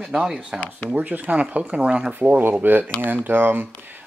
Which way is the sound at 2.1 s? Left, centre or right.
Right.